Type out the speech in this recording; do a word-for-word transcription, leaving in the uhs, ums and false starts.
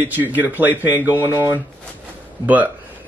Get you get a playpen going on, but.